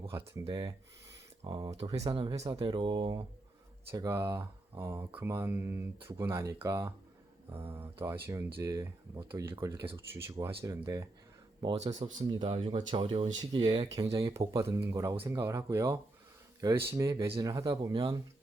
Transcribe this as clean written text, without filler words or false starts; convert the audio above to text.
것 같은데 또 회사는 회사대로 제가 그만두고 나니까 또 아쉬운지 뭐 또 일거리를 계속 주시고 하시는데 뭐 어쩔 수 없습니다. 요즘같이 어려운 시기에 굉장히 복받은 거라고 생각을 하고요. 열심히 매진을 하다 보면.